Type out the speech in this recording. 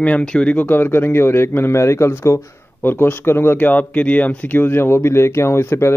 में हम थ्योरी को कवर करेंगे और एक में न्यूमेरिकल्स को, और कोशिश करूँगा कि आपके लिए MCQs जो हैं वो भी लेके आऊँ। इससे पहले।